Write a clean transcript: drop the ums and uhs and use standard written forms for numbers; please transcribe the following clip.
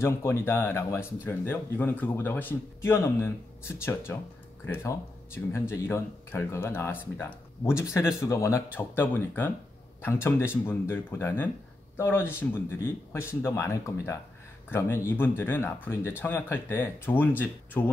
안정권이다 라고 말씀드렸는데요. 이거는 그거보다 훨씬 뛰어넘는 수치였죠. 그래서 지금 현재 이런 결과가 나왔습니다. 모집 세대수가 워낙 적다 보니까 당첨되신 분들보다는 떨어지신 분들이 훨씬 더 많을 겁니다. 그러면 이분들은 앞으로 이제 청약할 때 좋은 집, 좋은